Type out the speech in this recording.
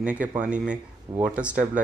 पीने के पानी में वाटर स्टेबलाइजर।